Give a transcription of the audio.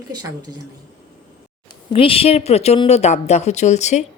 স্বাগত জানাই। গ্রীষ্মের প্রচণ্ড দাবদাহ চলছে।